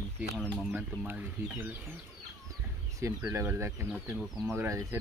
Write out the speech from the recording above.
Mis hijos en los momentos más difíciles, ¿eh? Siempre la verdad que no tengo cómo agradecer.